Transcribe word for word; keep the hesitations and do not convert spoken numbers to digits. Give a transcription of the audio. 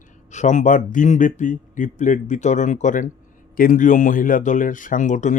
সোমবার দিনব্যাপী লিফলেট বিতরণ করেন কেন্দ্রীয় মহিলা দলের সাংগঠনিক।